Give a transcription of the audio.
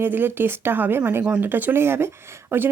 দিলে টেস্টটা হবে, মানে গন্ধটা চলে যাবে, ওই জন্য।